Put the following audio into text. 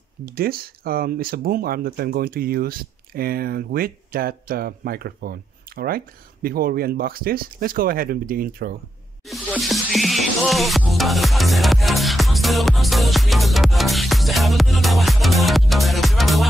This is a boom arm that I'm going to use and with that microphone. Alright, before we unbox this, let's go ahead and with the intro. What you see, oh, I'm still.